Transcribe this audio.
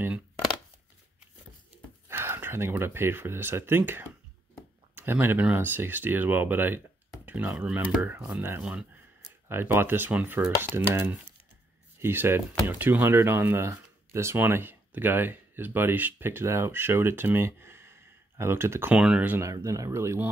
I'm trying to think of what I paid for this. I think that might have been around 60 as well, but I do not remember on that one. I bought this one first, and then he said, you know, 200 on this one. The guy, his buddy, picked it out, showed it to me. I looked at the corners, and then I really wanted.